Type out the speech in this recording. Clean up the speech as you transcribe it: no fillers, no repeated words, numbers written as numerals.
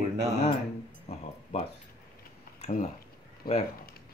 নাই। بس۔ ہنگا۔ ویکھو۔